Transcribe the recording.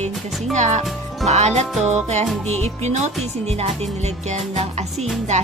Kasi nga, maalat to, kaya hindi, if you notice, hindi natin nilagyan ng asin dahil